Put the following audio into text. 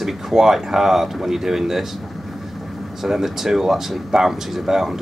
To be quite hard when you're doing this, so then the tool actually bounces about and